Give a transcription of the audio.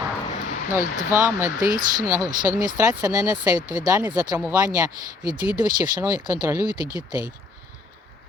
02 медична, що адміністрація не несе відповідальність за травмування відвідувачів, шановні, контролюйте дітей.